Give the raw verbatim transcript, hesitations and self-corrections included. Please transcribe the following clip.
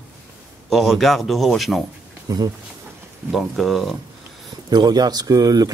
Au regard de هو شنو. Donc Il regarde ce que le.